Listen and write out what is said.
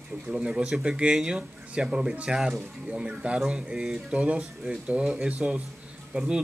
Porque los negocios pequeños se aprovecharon y aumentaron todos esos productos.